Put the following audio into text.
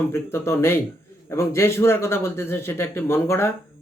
সম্পৃক্ততা নেই এবং যে সুরার কথা বলতেছে সেটা একটি মন গড়া।